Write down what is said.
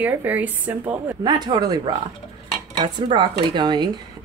Here, very simple, not totally raw. Got some broccoli going.